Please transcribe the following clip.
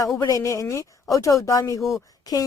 ဥပဒေနှင့်အညီ အုပ်ချုပ်သွားမည်ဟု ခင်